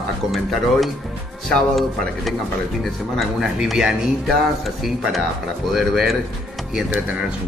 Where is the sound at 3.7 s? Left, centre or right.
Centre.